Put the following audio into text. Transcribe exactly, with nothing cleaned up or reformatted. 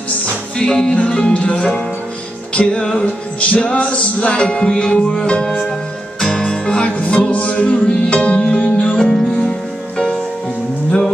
Feet under, killed just like we were. Like whispering, you know me, you know.